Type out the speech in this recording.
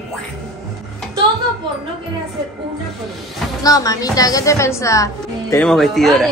Todo por no querer hacer una por una. No, mamita, ¿qué te pensás? Tenemos vestidora.